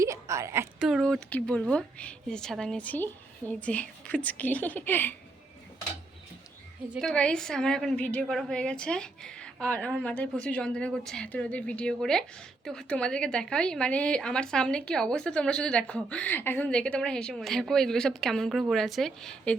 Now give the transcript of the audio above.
আর এত রোদ কি বলবো। এই যে ছাতা নিয়েছি, এই যে ফুচকি। তো গাইস, আমার এখন ভিডিও করা হয়ে গেছে, আর আমার মাথায় প্রচুর যন্ত্রণা করছে এত রোদে ভিডিও করে। তো তোমাদেরকে দেখাই, মানে আমার সামনে কি অবস্থা, তোমরা শুধু দেখো, একদম দেখে তোমরা হেসে মরে। দেখো এগুলো সব কেমন করে পড়ে আছে। এই।